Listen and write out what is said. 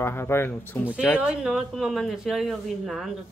Trabajar hoy su muchacho. Sí, hoy no, como amaneció lloviznando.